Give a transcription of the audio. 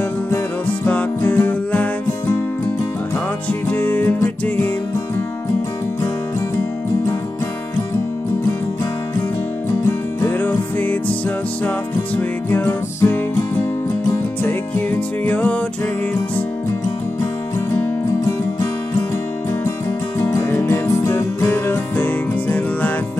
A little spark new life, my heart you did redeem. Little feet so soft and sweet, you'll see, they'll take you to your dreams. And it's the little things in life.